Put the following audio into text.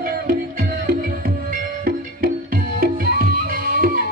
(no speech)